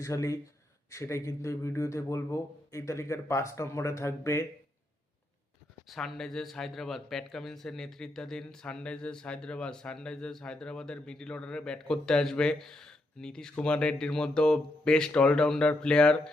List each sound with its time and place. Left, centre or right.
0.0 s a man's voice: left
5.9 s speech: centre